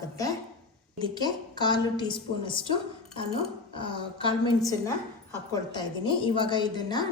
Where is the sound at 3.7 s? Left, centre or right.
Centre.